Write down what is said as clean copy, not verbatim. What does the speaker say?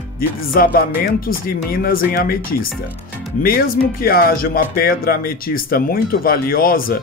de desabamentos de minas em ametista. Mesmo que haja uma pedra ametista muito valiosa,